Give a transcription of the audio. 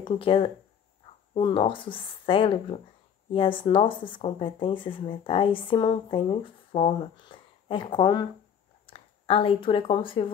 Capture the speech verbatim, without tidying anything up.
Com que o nosso cérebro e as nossas competências mentais se mantenham em forma. É como a leitura é como se